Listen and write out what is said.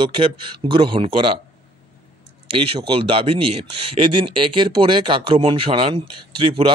পদক্ষেপ গ্রহণ করা। এই সকল দাবি নিয়ে এদিন একের পর এক আক্রমণ শানান ত্রিপুরা।